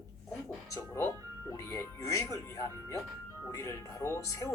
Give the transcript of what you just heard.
궁극적으로 우리의 유익을 위함이며 우리를 바로 세워.